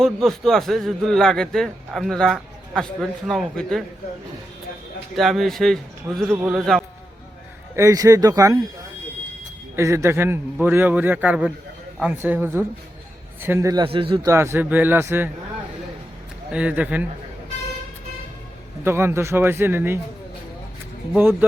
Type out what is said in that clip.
বহুত বস্তু আছে, যদি লাগেতে আপনারা আসবেন সোনামুখীতে। তা আমি সেই হুজুর বলে যাও। এই সেই দোকান, এই যে দেখেন বড়িয়া বড়িয়া কার্পেট আনছে হুজুর, স্যান্ডেল আছে, জুতা আছে, বেল আছে। এই যে দেখেন দোকান তো সবাই চেনেনি, বহুত।